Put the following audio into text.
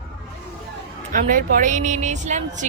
আমরা এর পরেই নিয়ে নিয়েছিলাম।